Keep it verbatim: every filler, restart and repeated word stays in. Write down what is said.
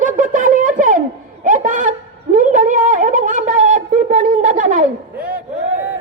চালিয়েছেন, এটা নিন্দনীয় এবং আমরা এর তীব্র নিন্দা জানাই।